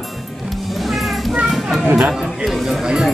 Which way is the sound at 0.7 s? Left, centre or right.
Centre.